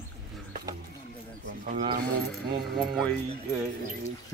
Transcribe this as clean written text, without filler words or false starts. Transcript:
Xam naa moom mooy.